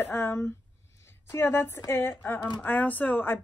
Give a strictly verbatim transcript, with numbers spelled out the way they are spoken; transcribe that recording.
Um, so yeah, that's it. Um, I also, I